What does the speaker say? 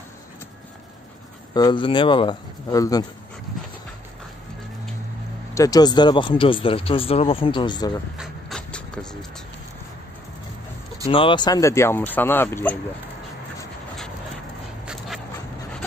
Öldün ne bala? Öldün. Gəl gözlərə baxım, gözlərə. Gözlərə baxım, gözlərə. Qız it. Nə vaxt sən də dayanmırsan ha bir yerdə.